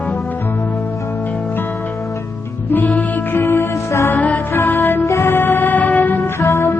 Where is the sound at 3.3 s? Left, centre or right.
Left.